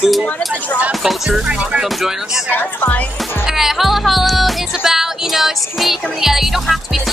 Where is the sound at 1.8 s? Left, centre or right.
Centre.